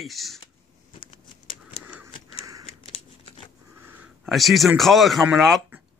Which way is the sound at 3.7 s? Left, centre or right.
Centre.